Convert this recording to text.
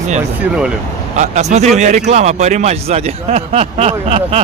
Спонсировали. А смотри, у меня реклама Париматч сзади.